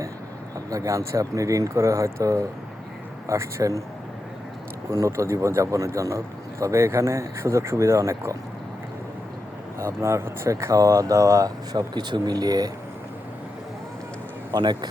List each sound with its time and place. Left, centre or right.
0.7 s a man's voice: right
4.9 s a man's voice: right
9.7 s a man's voice: right
10.5 s speech: right
14.5 s speech: right